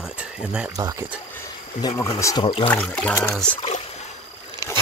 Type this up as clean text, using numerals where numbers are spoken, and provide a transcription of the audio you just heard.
In that bucket. And then we're going to start running it, guys.